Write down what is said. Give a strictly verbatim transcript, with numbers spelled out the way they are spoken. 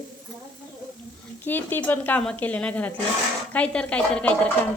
किती पण कामं केले ना घरातले, काहीतर काहीतर काहीतर काम.